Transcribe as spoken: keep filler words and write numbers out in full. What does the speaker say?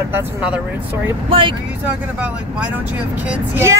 That's another rude story. Like, are you talking about like why don't you have kids yet?